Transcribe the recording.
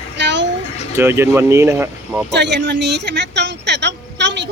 แล้ว เจอเย็นวันนี้นะฮะหมอบอก เจอเย็นวันนี้ใช่ไหมต้องแต่ต้องมี